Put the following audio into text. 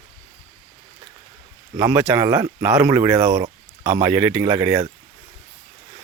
நம்ம சேனலில் normal video தான் வரும். ஆமாம், எடிட்டிங்லாம் கிடையாது.